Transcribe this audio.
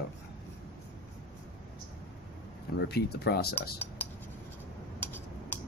And repeat the process.